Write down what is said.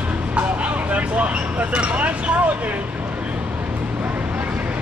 That's that blind squirrel again.